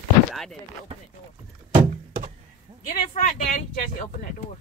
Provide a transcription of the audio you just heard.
I didn't open that door. Get in front, Daddy. Jesse, open that door.